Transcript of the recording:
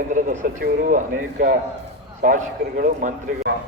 ಕೇಂದ್ರದ ಸಚಿವರು, ಅನೇಕ ಶಾಸಕರುಗಳು, ಮಂತ್ರಿಗಳು.